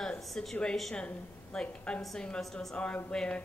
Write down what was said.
Situation, like I'm assuming most of us are, where